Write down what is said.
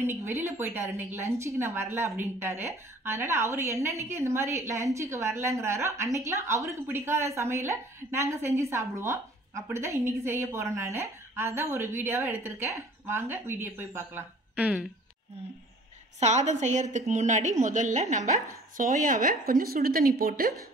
இன்னைக்கு வெளியில போயிட்டாரு, இன்னைக்கு லஞ்சுக்கு நான் வரல அப்படின்ட்டாரு. அதனால அவர் என்னன்னைக்கு இந்த மாதிரி லஞ்சுக்கு வரலங்கிறாரோ அன்னைக்கெல்லாம் அவருக்கு பிடிக்காத சமையலை நாங்கள் செஞ்சு சாப்பிடுவோம். அப்படிதான் இன்னைக்கு செய்ய போறோம் நான். அதுதான் ஒரு வீடியோவாக எடுத்திருக்கேன். வாங்க வீடியோ போய் பார்க்கலாம். சாதம் செய்யறதுக்கு முன்னாடி முதல்ல நம்ம சோயாவை கொஞ்சம் சுடு தண்ணி போட்டு